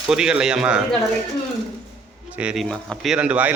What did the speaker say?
பொரிகடலையாம்மா? கடலை. சரிம்மா, அப்படியே ரெண்டு வாயில்.